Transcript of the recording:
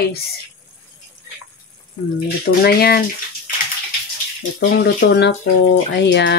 Guys. Luto na yan. Lutong-luto na po. Ayan.